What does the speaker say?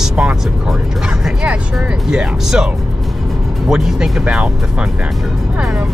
Responsive car to drive. Yeah, it sure is. Yeah, so what do you think about the fun factor? I don't know.